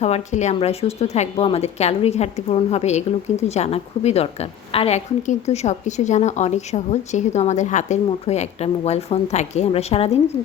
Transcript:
খাবার খেলে আমরা সুস্থ থাকবো, আমাদের ক্যালোরি ঘাটতি পূরণ হবে, এগুলো কিন্তু জানা খুবই দরকার। আর এখন কিন্তু সব কিছু জানা অনেক সহজ, যেহেতু আমাদের হাতের মুঠোয় একটা মোবাইল ফোন থাকে, আমরা সারাদিন কিন্তু।